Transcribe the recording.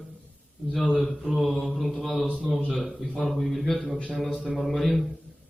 Взяли, прогрунтували основу вже і фарбою, і вельветом, ми починаємо наносити мармарін.